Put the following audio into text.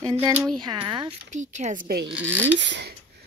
And then we have Pika's babies.